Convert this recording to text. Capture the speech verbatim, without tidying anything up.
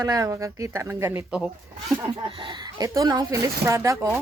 Talaga makakita ng ganito. Ito na ang finished product, oh.